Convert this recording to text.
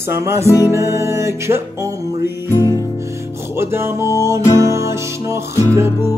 از اینه که عمری خودمو نشناخته.